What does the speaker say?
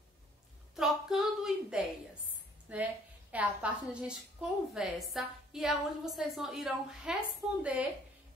Trocando ideias, né? É a parte onde a gente conversa e é onde vocês irão responder.